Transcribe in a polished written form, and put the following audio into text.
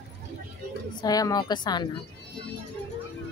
Saya mau ke sana.